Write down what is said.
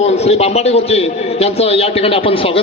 श्री बांबाडे गुरुजी यांचं या ठिकाणी आपण स्वागत.